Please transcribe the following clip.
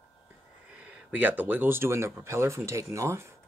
We got the Wiggles doing the propeller from taking off.